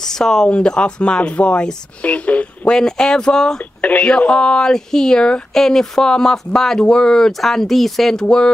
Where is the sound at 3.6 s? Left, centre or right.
Left.